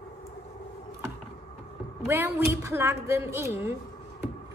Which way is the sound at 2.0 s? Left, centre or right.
Centre.